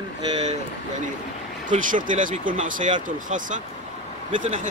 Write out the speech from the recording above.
يعني كل شرطي لازم يكون معه سيارته الخاصة. مثل ما إحنا.